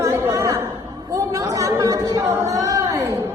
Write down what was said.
ค่ะอุ้มน้องช้างมาที่อกเลย